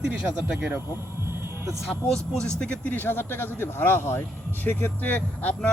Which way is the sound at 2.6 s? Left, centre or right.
Centre.